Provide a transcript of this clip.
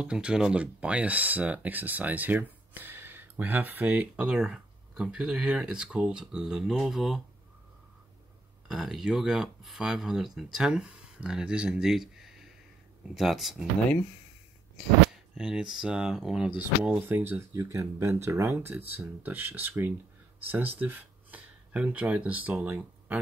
Welcome to another BIOS exercise here. We have a other computer here. It's called Lenovo Yoga 510, and it is indeed that name. And it's one of the smaller things that you can bend around. It's a touch screen sensitive. Haven't tried installing.